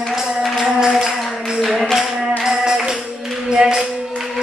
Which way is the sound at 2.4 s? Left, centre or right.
Centre.